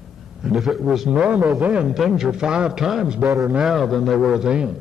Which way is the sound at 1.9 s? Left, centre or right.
Centre.